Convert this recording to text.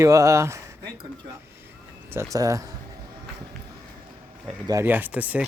চাচা, গাড়ি আসতেছে।